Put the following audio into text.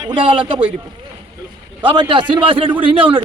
ఉన్న వాళ్ళంతా పోయి ఇప్పుడు. కాబట్టి ఆ శ్రీనివాసరెడ్డి కూడా ఇన్నే ఉన్నాడు.